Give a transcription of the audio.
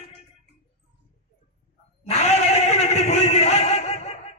4 அடுக்கு வெட்டி புதைக்கிறார்.